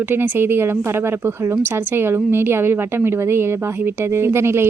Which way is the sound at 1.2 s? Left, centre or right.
Right.